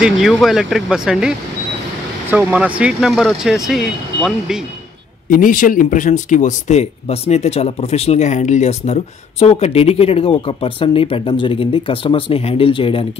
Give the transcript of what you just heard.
ఇది NueGo electric bus అండి. So మన సీట్ నెంబర్ వచ్చేసి 1B. Initial ఇంప్రెషన్స్కి వస్తే బస్ని అయితే చాలా ప్రొఫెషనల్గా హ్యాండిల్ చేస్తున్నారు. సో ఒక డెడికేటెడ్గా ఒక పర్సన్ని పెట్టడం జరిగింది కస్టమర్స్ని హ్యాండిల్ చేయడానికి.